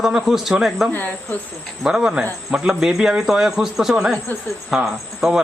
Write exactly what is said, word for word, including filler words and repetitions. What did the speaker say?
તમે ખુશ છો ને એકદમ? હા, ખુશ છું. બરાબર ને? મતલબ બેબી આવી તો એ ખુશ તો છો ને? ખુશ જ. હા, તો.